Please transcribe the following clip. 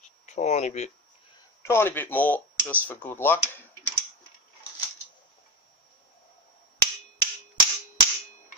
Tiny bit more, just for good luck.